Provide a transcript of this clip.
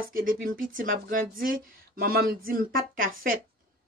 Paske depi m piti m ap grandi, manman m di m pa t ka fèt.